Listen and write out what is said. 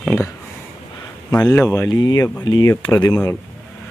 കണ്ടോ, നല്ല വലിയ വലിയ പ്രതിമകൾ.